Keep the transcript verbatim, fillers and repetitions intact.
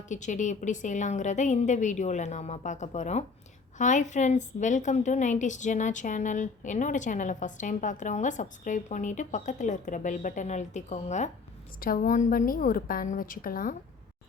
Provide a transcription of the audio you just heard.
கிச்சடி எப்படி செய்யலாங்கிறத இந்த வீடியோவில் நாம் பார்க்க போகிறோம். Hi friends, welcome to nineties Jana channel. என்னோடய சேனலை ஃபஸ்ட் டைம் பார்க்குறவங்க சப்ஸ்கிரைப் பண்ணிவிட்டு பக்கத்தில் இருக்கிற பெல் பட்டன் அழுத்திக்கோங்க. ஸ்டவ் ஆன் பண்ணி ஒரு பேன் வச்சுக்கலாம்.